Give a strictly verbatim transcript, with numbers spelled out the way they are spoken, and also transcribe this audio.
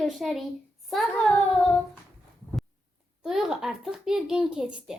Görüşərik. Sağ ol. Duyğu, artıq bir gün keçdi.